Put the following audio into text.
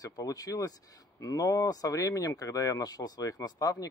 Все получилось. Но со временем, когда я нашел своих наставников,